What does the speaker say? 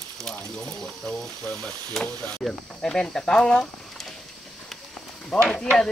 Mbenc da'dorngv lorqc.